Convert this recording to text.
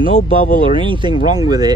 No bubble or anything wrong with it.